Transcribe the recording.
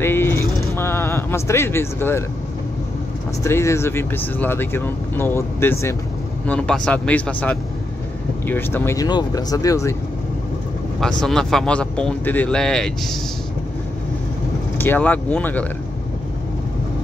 Umas três vezes, galera. Umas três vezes eu vim pra esses lados aqui no dezembro. No ano passado, mês passado. E hoje estamos aí de novo, graças a Deus aí. Passando na famosa Ponte de LEDs, que é a laguna, galera.